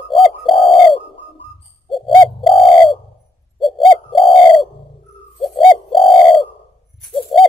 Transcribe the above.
(no speech)